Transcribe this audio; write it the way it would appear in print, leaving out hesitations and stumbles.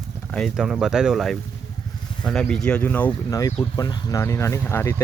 અહીં તમને બતાવી દઉં લાઈવ. અને બીજી હજુ નવી ફૂટ પણ નાની નાની આ રીતે.